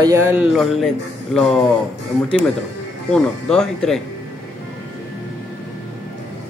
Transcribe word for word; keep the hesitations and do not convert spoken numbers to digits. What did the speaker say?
Allá los L E D, los, el multímetro. uno, dos y tres.